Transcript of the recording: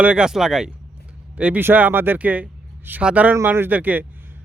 ফলের গাছ লাগাই। এই বিষয়ে আমাদেরকে সাধারণ মানুষদেরকে।